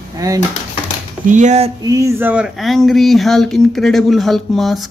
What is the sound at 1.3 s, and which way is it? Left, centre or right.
Speech, right.